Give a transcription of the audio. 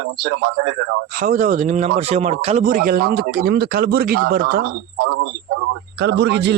ಮುಂಚೆನೇ ಮಾತಾಡಿದ್ದೆ ನಾವು. ಹೌದೌದು, ನಿಮ್ಮ ನಂಬರ್ ಸೇವ್ ಮಾಡಿ. ಕಲಬುರಗಿ ಅಲ್ಲ ನಿಮ್ಮದು? ಕಲಬುರಗಿ ಬರುತ್ತಾ? ಕಲಬುರ್ಗಿ, ಕಲಬುರ್ಗಿ. ಕಲಬುರಗಿ ಜಿಲ್ಲೆ.